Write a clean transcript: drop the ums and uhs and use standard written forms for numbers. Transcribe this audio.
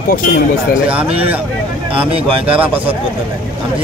पक्ष म्हणून बसतले? आमी गोंयकारां पासत करतले. आमची.